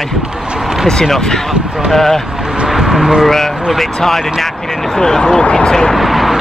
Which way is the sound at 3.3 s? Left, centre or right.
Centre.